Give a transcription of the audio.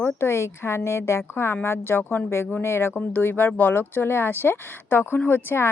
তো এইখানে দেখো আমার যখন বেগুনে এরকম দুইবার বলক চলে আসে তখন হচ্ছে।